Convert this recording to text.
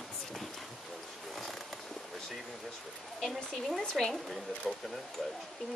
Receiving this ring. In receiving this ring, Being the token and pledge. Being